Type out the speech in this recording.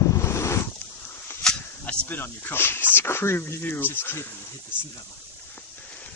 I spit on your car. Screw you. Just kidding, it hit the snow.